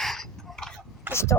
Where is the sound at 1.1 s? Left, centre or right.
Right.